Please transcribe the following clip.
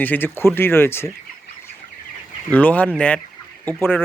এই যে খুঁটি রয়েছে, লোহার নেট উপরে।